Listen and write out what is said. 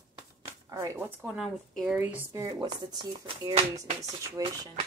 All right, what's going on with Aries, Spirit? What's the tea for Aries in this situation?